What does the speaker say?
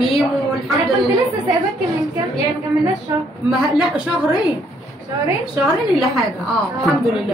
أنا كنت والحمد لله. لسه سايباكي من كام، يعني ما كملناش شهر. ما لا، شهرين. شهرين؟ شهرين الا حاجة، الحمد لله.